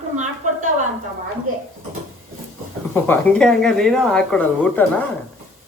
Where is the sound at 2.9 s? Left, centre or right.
Centre.